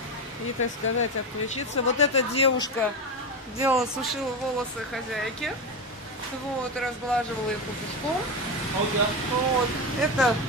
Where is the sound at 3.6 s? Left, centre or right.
Centre.